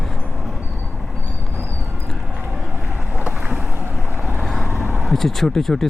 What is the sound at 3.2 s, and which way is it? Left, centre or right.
Vehicle, right.